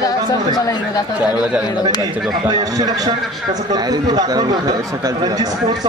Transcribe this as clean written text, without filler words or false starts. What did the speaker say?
चल, तुम्हाला हिरो दाखवतो. 4 वाजता चार्जिंग लागतो, रातच्या झोपताना. आपलं यष्टीरक्षण त्याचं कर्तृत्व डायरेक्ट झोपताना दाखवलं होतं. सकाळची. रणजी स्पोर्ट्स.